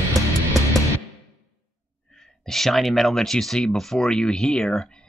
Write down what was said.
The shiny metal that you see before you here